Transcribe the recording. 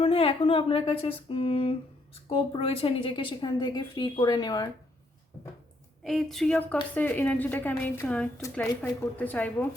মনে হয় এখনও আপনার কাছে স্কোপ রয়েছে নিজেকে সেখান থেকে ফ্রি করে নেওয়ার। এই থ্রি অফ কাপসের এনার্জিটাকে আমি একটু ক্ল্যারিফাই করতে চাইবো।